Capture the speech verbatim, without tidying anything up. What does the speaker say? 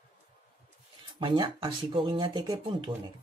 Baina hasiko ginateke puntu honek.